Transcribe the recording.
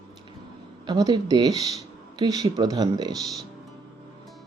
আমাদের দেশ কৃষি প্রধান দেশ।